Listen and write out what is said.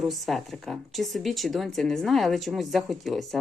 Светрика. Чи собі, чи доньці, не знаю, але чомусь захотілося.